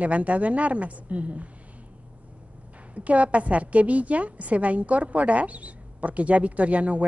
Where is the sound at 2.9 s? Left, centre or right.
Right.